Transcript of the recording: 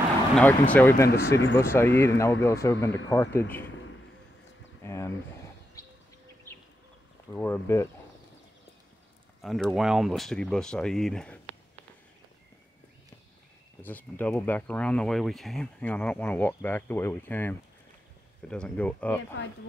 Now I can say we've been to Sidi Bou Said, and now we'll be able to say we've been to Carthage. And we were a bit underwhelmed with Sidi Bou Said. Does this double back around the way we came? Hang on, I don't want to walk back the way we came. If it doesn't go up.